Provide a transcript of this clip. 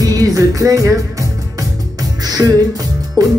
Diese Klänge, schön und